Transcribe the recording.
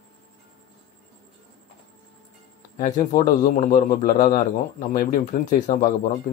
Maximum photo zoom பண்ணும்போது ரொம்ப பிளராக தான் இருக்கும். நம்ம எப்படியும் பிரிண்ட் சைஸ் தான் பார்க்க போகிறோம்.